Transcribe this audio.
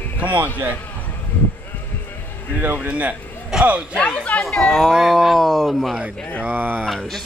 Come on, Jay. Get it over the net. Oh, Jay. That was under. Oh my gosh.